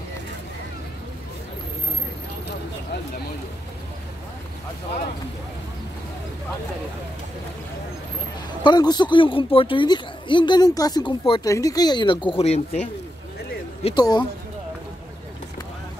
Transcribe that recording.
Parang gusto ko yung comforter. Hindi, yung ganong klaseng comforter, hindi kaya yung nagkukuryente? Ito oh.